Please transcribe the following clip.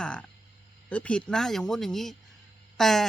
ผิดนะอย่างง้นอย่างนี้ แต่